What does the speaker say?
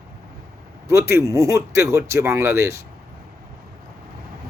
প্রতি মুহূর্তে ঘটছে বাংলাদেশ।